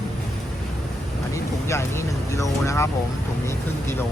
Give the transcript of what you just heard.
อันนี้ถุงใหญ่นี่1 กิโลนะครับผมถุงนี้ครึ่งกิโล